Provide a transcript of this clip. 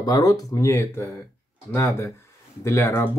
Оборотов. Мне это надо для работы.